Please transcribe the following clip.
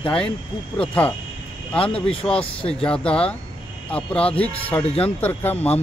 डायन कुप्रथा अंधविश्वास से ज़्यादा आपराधिक षड्यंत्र का मामला।